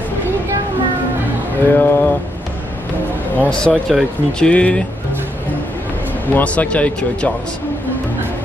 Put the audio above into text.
Et un sac avec Mickey ou un sac avec Cars.